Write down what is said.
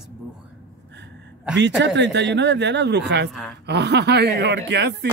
Brujas. Bicha 31 del Día de las Brujas. Ajá. Ay, ¿por qué así?